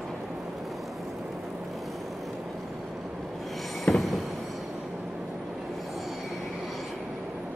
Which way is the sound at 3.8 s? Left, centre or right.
Centre.